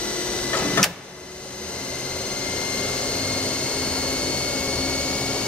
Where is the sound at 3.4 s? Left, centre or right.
Left.